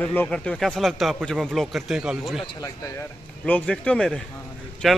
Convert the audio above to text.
Vlog करते हुए कैसा लगता है आपको जब हम व्लॉग करते हैं कॉलेज में? अच्छा लगता है यार। व्लॉग देखते हो मेरे? हाँ। चैनल।